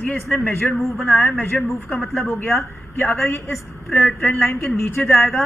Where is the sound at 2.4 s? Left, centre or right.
Left.